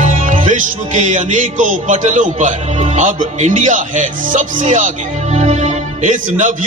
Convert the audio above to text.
विश्व के अनेकों पटलों पर अब इंडिया है सबसे आगे। इस नव।